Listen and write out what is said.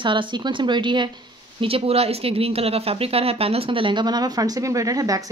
सारा sequence embroidery है, नीचे पूरा इसके ग्रीन कलर का फैब्रिक है, पैनल्स के अंदर लहंगा बना हुआ है, फ्रंट से भी एम्ब्रॉयडर्ड है, बैक से।